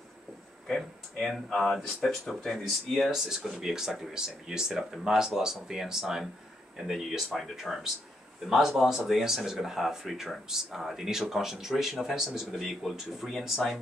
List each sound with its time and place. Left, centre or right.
0.7 s speech: centre